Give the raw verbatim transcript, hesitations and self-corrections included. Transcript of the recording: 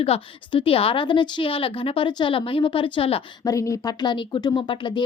స్తుతి ఆరాధన చేయాలా, ఘనపరచాలా, మహిమపరచాలా. మరి నీ పట్ల, నీ కుటుంబం పట్ల.